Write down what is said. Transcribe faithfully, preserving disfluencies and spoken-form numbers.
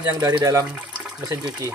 Yang dari dalam mesin cuci.